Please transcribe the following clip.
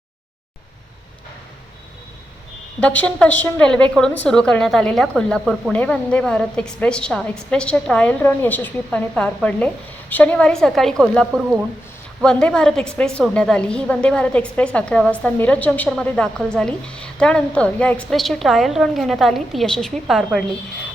दक्षिण पश्चिम रेल्वेकडून सुरू करण्यात आलेल्या कोल्हापूर पुणे वंदे भारत एक्सप्रेसचे ट्रायल रन यशस्वीपणे पार पडले. शनिवारी सकाळी कोल्हापूरहून वंदे भारत एक्सप्रेस सोडण्यात आली. ही वंदे भारत एक्सप्रेस 11 वाजता मिरज जंक्शनमध्ये दाखल झाली. त्यानंतर या एक्सप्रेसची ट्रायल रन घेण्यात आली, ती यशस्वी पार पडली.